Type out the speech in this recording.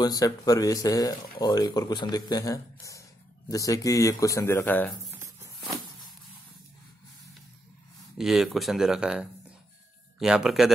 Concept पर base है। और एक और क्वेश्चन देखते हैं, जैसे कि ये क्वेश्चन दे रखा है, ये क्वेश्चन दे रखा है, यहाँ पर क्या।